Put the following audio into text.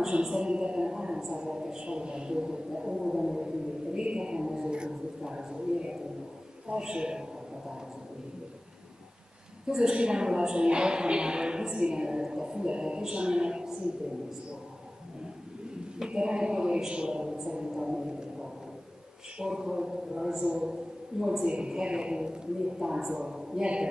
Szerint ebben a 300 lelkes faluban töltötte óvoda nélküli, réteken mezőkön futkározó életének első meghatározó évét. Közös kirándulásaink alkalmával víztéren előtte füleket is, aminek szintén víz volt. Itt a remek magyar iskola volt szerintem mélyített. Sportolt, rajzolt, 8 évig hegedült, néptáncolt, nyerte.